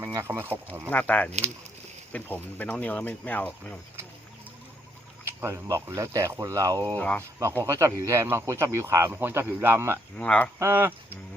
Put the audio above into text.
ไม่งั้นเขาไม่คบกับผม หน้าตาแบบนี้ เป็นผมเป็นน้องเนียวแล้วไม่เอาหรอกไม่เอา ก็ถึงบอกแล้วแต่คนเรา เหรอ บางคนเขาชอบผิวแทนบางคนชอบผิวขาวบางคนชอบผิวดำอ่ะ เหรอ เออ